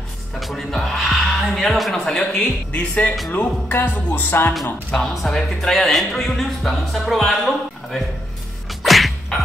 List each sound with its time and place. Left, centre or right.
0.4 s speech: centre
2.7 s speech: left
3.3 s music: left
5.1 s speech: centre
8.6 s sneeze: centre